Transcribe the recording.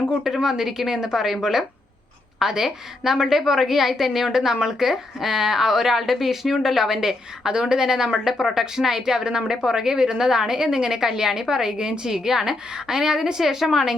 കൂട്ടരും വന്നിരിക്കണേ എന്ന് പറയുമ്പോൾ, അതെ, നമ്മളുടെ പുറകെയായി തന്നെയുണ്ട്. നമ്മൾക്ക് ഒരാളുടെ ഭീഷണി ഉണ്ടല്ലോ അവന്റെ, അതുകൊണ്ട് തന്നെ നമ്മളുടെ പ്രൊട്ടക്ഷനായിട്ട് അവർ നമ്മുടെ പുറകെ വരുന്നതാണ് എന്നിങ്ങനെ കല്യാണി പറയുകയും ചെയ്യുകയാണ്. അങ്ങനെ അതിന് ശേഷമാണെങ്കിൽ